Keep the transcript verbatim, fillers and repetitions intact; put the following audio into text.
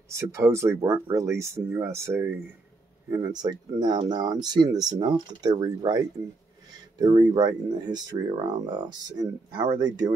supposedly weren't released in U S A. And it's like, no, no, I'm seeing this enough that they're rewriting. They're rewriting the history around us. And how are they doing?